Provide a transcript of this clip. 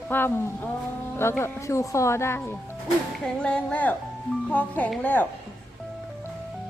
คว่ำ อ๋อ แล้วก็ชูคอได้ อุ๊ยแข็งแรงแล้ว คอแข็งแล้ว